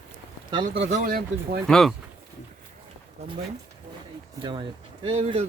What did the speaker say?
चालत राहा, जवळ या ना तुम्ही. हो. कंबाईन. ए व्हिडिओ.